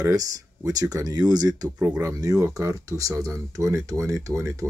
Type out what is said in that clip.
Which you can use it to program newer car 2020, 2020.